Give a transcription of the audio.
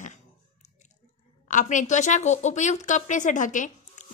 अपनी त्वचा को उपयुक्त कपड़े से ढकें।